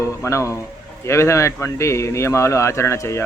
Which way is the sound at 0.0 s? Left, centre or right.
Left.